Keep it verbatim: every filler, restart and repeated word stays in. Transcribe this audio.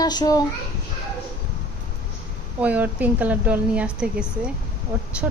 আসো। ওই ওর pink colour doll নিয়ে আসতে গেছে। ওর ছোট।